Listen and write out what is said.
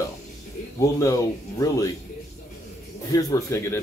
We'll know really, here's where it's going to get